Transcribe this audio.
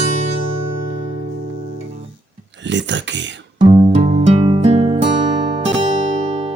Літаки.